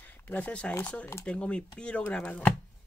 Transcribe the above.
Gracias a eso tengo mi pirograbador.